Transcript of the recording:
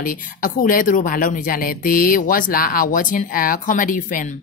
အခုလဲသူတို့ဘာလုပ်နေကြလဲ။ They watch လား are watching a comedy film.